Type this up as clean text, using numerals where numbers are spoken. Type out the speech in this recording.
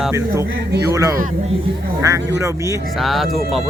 เป็นสุขอยู่แล้ว ห่างอยู่แล้วมี สาธุขอบ